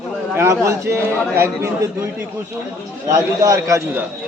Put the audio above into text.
এরা বলছে এক বিন্দু দুইটি কুসুম, রাজুদা আর কাজুদা।